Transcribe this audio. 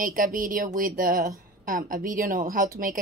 Make a video with a video, no, how to make a